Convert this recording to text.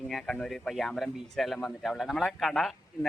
കണ്ണൂർ പയ്യാമ്പലം ബീച്ചിലെല്ലാം വന്നിട്ടുള്ളത്. നമ്മളെ കട.